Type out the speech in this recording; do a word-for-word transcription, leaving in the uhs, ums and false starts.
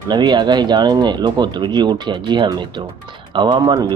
નવી આગાહી જાણીને લોકો ધ્રુજી ઉઠ્યા. જી હા મિત્રો, હવામાન.